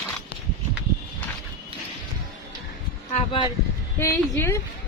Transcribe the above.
আবার এই যে।